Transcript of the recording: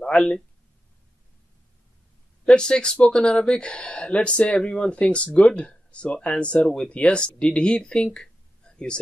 Let's take spoken Arabic. Let's say everyone thinks good. So answer with yes. Did he think? You say.